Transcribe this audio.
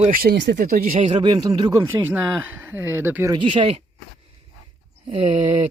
Bo jeszcze niestety to dzisiaj zrobiłem tą drugą część na dopiero dzisiaj.